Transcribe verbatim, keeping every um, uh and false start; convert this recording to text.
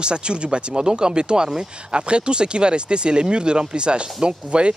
Ossature du bâtiment, donc en béton armé. Après, tout ce qui va rester, c'est les murs de remplissage. Donc, vous voyez,